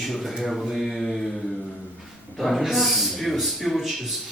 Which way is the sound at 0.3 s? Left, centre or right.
Centre.